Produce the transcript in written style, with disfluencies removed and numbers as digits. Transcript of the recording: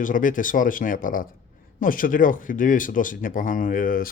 Зробити сварочний апарат. Ну, з чотирьох дивився, досить непогано.